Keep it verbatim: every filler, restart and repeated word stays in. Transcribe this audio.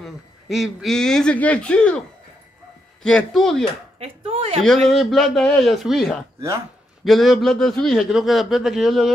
Y, y dice que es chido, que estudia. Estudia. Y yo le doy plata a ella, a su hija. ¿Ya? Yo le doy plata a su hija, creo que la plata que yo le doy.